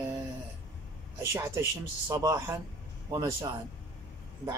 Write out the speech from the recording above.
أشعة الشمس صباحا ومساء.